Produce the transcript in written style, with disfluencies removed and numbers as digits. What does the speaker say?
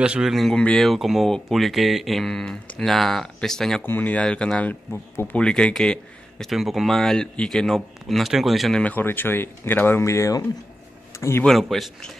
Iba a subir ningún video, como publiqué en la pestaña comunidad del canal, publiqué que estoy un poco mal y que no estoy en condiciones, mejor dicho, de grabar un video. Y bueno, pues.